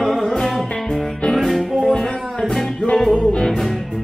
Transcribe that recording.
3, 4 nights ago.